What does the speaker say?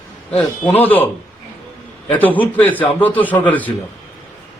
হ্যাঁ, কোন দল এত ভোট পেয়েছে, আমরাও তো সরকারে ছিলাম।